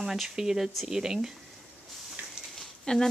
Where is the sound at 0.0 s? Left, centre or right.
Centre.